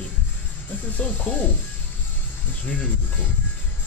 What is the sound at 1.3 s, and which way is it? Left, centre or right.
Speech, left.